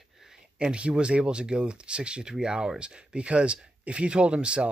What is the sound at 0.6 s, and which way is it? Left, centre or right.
Speech, right.